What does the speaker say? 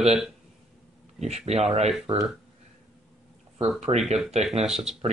It, you should be all right for a pretty good thickness. It's a pretty